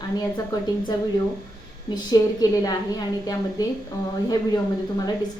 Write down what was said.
आणि याचा कटिंगचा व्हिडिओ मी शेअर केलेला आहे आणि त्यामध्ये ह्या व्हिडिओमध्ये तुम्हाला.